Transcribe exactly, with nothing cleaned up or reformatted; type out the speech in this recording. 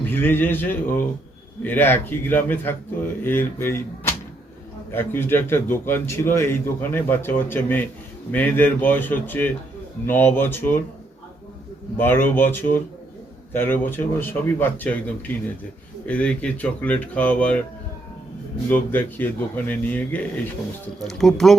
ভিলেজে এসে ও এরা একই গ্রামে থাকতো। এর এই অ্যাকিউজড একটা দোকান ছিল, এই দোকানে বাচ্চা বাচ্চা মেয়ে, মেয়েদের বয়স হচ্ছে ন বছর, বারো বছর, তেরো বছর, বা সবই বাচ্চা একদম টিনেজে। এদেরকে চকলেট খাওয়াবার লোভ দেখিয়ে দোকানে নিয়ে গিয়ে এই সমস্ত কাজ।